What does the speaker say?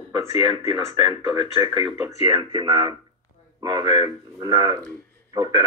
Pacijenti na stentove, čekaju pacijenti na operacije.